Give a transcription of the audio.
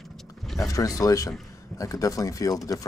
After installation, I could definitely feel the difference.